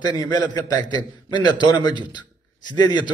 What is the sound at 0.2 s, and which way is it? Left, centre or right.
A man's voice, centre.